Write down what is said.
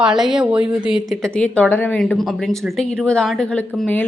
பழைய ஓய்வூதிய திட்டத்தையே தொடர வேண்டும் அப்படின்னு சொல்லிட்டு 20 ஆண்டுகளுக்கு மேல்.